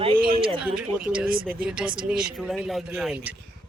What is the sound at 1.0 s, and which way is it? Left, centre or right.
Speech, centre.